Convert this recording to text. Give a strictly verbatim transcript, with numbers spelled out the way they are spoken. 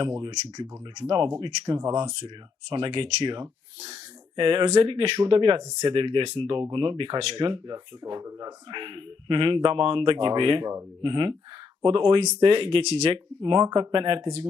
Oluyor çünkü burun ucunda ama bu üç gün falan sürüyor. Sonra geçiyor. Ee, özellikle şurada biraz hissedebilirsin dolgunu birkaç gün. Evet, Biraz çok orada biraz şey gibi. Hı hı, damağında gibi. Ağırlık var gibi. Hı hı. O da o his de geçecek. Muhakkak ben ertesi gün